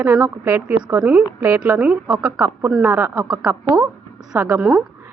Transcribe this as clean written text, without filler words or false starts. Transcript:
నేను ఒక ప్లేట్ తీసుకొని ప్లేట్లోని ఒక కప్పున్నర, ఒక కప్పు సగము.